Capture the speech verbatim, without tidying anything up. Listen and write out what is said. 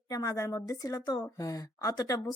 এটা মাজার মধ্যে ছিল তো হ্যাঁ। অতটা।